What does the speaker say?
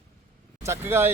చక్కగా.